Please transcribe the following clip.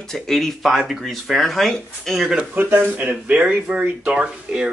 To 85 degrees Fahrenheit, and you're going to put them in a very, very dark area.